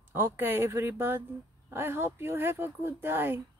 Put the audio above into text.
Okay, everybody. I hope you have a good day.